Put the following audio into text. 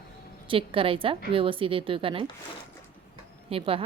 Check करायचा व्यवस्थित येतोय का नाही. हे पहा.